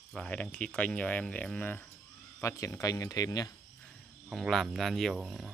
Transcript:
Và hãy đăng ký kênh cho em để em phát triển kênh lên thêm nhé. Không làm ra nhiều.